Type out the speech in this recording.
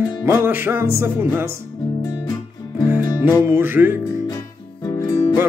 Мало шансов у нас, но мужик.